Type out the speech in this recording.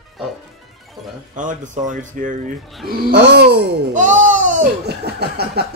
Oh. Okay. I like the song, it's scary. Oh! Oh!